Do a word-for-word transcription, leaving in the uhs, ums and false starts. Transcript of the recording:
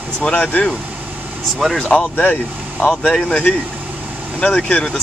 That's what I do. Sweaters all day, all day in the heat. Another kid with a